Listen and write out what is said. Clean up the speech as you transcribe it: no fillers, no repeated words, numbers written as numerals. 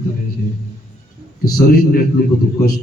કરે છે કે શરીરને એટલું બધું કષ્ટ.